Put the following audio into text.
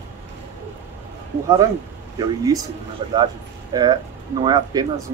O haram, que é o ilícito, na verdade, não é apenas